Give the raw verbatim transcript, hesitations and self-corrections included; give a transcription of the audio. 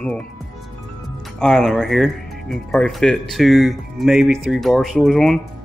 Little island right here. You can probably fit two, maybe three bar stools on.